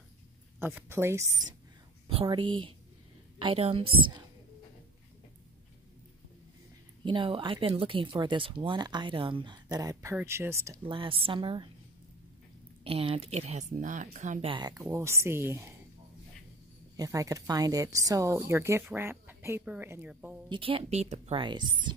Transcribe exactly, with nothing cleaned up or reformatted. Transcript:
of place party items. You know, I've been looking for this one item that I purchased last summer, and it has not come back. We'll see if I could find it. So your gift wrap paper and your bowl. You can't beat the price.